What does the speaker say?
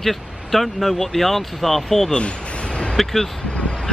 Just don't know what the answers are for them, because